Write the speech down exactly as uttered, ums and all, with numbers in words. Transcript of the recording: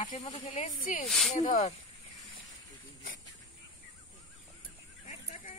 মাঠের মধ্যে ফেলে এসেছিস, ধর।